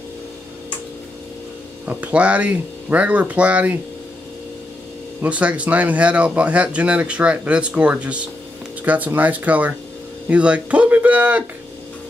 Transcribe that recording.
A platy, regular platy. Looks like it's not even het genetic stripe, but it's gorgeous. It's got some nice color. He's like, put me back.